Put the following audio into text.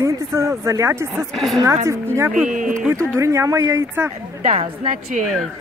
Са заляти с козунаци, някои от които дори няма яйца. Да, значи.